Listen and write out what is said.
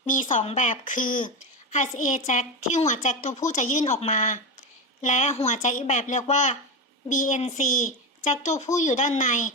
มี 2 แบบคือ RCA Jack ที่หัวแจ็คตัวผู้จะยื่นออกมา และหัวแจ็คอีกแบบเรียกว่า BNC แจ็คตัวผู้อยู่ด้านใน